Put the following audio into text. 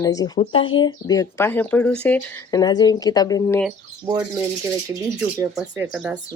હજી હુતા હે, બેગ પાસે પડ્યું છે. અને આજે અંકિતાબેનને બોર્ડનું એમ કહેવાય કે બીજું પેપર છે કદાચ.